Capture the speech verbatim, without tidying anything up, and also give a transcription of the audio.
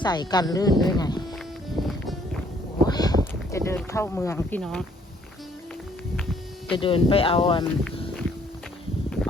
ใส่กันลื่นด้วยไง โอ้ยจะเดินเข้าเมืองพี่น้อง จะเดินไปเอาอัน